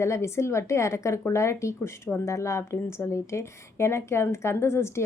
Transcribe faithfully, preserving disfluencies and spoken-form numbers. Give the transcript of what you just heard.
இதெல்லாம் விசில் விட்டு இறக்கறக்குள்ளார டீ குடிச்சிட்டு வந்துடலாம் அப்படின்னு சொல்லிட்டு எனக்கு அந்த கந்த சஷ்டி.